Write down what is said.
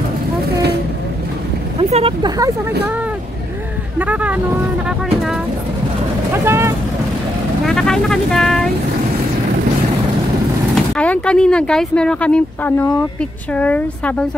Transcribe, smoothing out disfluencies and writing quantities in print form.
Okay. Ang sarap, guys. Oh my God. Nakaka-relax. Kasi, nakakain na kami, guys. Ayan, kanina guys, meron kaming pictures habang sa